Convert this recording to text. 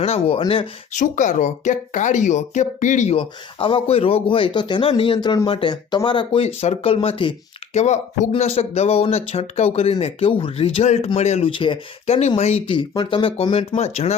જણાવો અને સુકારો કે કાળિયો કે પીળિયો આવા કોઈ રોગ હોય તો તેના નિયંત્રણ માટે તમારા કોઈ સર્કલમાંથી કેવા ફૂગનાશક દવાઓના છંટકાવ કરીને કેવું રિઝલ્ટ મળેલું છે તેની માહિતી પણ તમે કોમેન્ટમાં જણાવો.